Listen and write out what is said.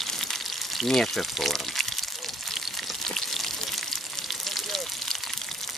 Не шеф-поваром.